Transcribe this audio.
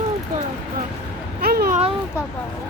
Mama,